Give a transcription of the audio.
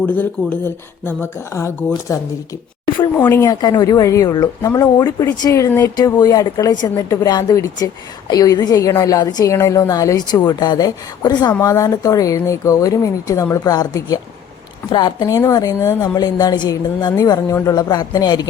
കൂടുതൽ കൂടുതൽ നമുക്ക് ആ ഗോഡ് തന്നിരിക്കും. ബ്യൂട്ടിഫുൾ മോർണിംഗ് ആക്കാൻ ഒരു വഴിയേ ഉള്ളൂ. നമ്മൾ ഓടിപ്പിടിച്ച് എഴുന്നേറ്റ് പോയി അടുക്കളയിൽ ചെന്നിട്ട് ഭ്രാന്ത് പിടിച്ച് അയ്യോ ഇത് ചെയ്യണമല്ലോ അത് ചെയ്യണമല്ലോ എന്ന് ആലോചിച്ച് കൂട്ടാതെ ഒരു സമാധാനത്തോടെ എഴുന്നേൽക്കുക. ഒരു മിനിറ്റ് നമ്മൾ പ്രാർത്ഥിക്കുക. പ്രാർത്ഥനയെന്ന് പറയുന്നത് നമ്മൾ എന്താണ് ചെയ്യേണ്ടത്? നന്ദി പറഞ്ഞുകൊണ്ടുള്ള പ്രാർത്ഥനയായിരിക്കും.